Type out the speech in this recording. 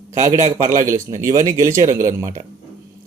కాకిడాగ పర్లా గెలుస్తుందని. ఇవన్నీ గెలిచే రంగులు అనమాట.